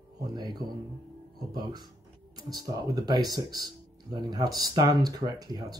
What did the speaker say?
or Neigong or both. And start with the basics, learning how to stand correctly, how to